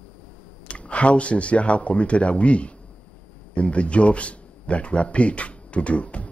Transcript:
How sincere, how committed are we in the jobs that we are paid to do?